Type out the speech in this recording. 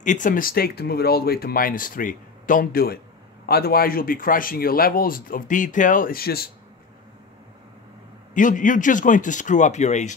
It's a mistake to move it all the way to -3. Don't do it. Otherwise, you'll be crushing your levels of detail. It's just, you're just going to screw up your HD.